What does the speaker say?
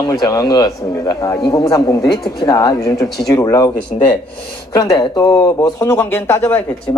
정한 것 같습니다. 2030들이 특히나 요즘 좀 지지율 올라오고 계신데, 그런데 또 뭐 선후 관계는 따져봐야겠지만.